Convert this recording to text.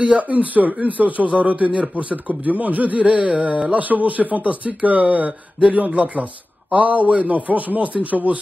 Il y a une seule chose à retenir pour cette Coupe du Monde, je dirais la chevauchée fantastique des Lions de l'Atlas. Ah ouais, non, franchement, c'est une chevauchée.